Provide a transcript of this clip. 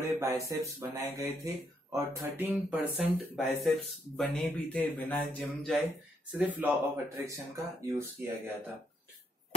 Biceps बनाए गए थे और 13% बाइसेप्स बने भी थे बिना जिम जाए, सिर्फ law of attraction का यूज किया गया था।